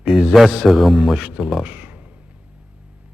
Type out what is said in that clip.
Bizə sığınmışdılar.